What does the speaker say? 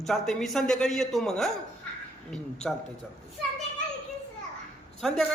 चालतंय, मी संध्याकाळी येतो मग. हा, चालतंय चालतंय. संध्याकाळी कसं? संध्याकाळी.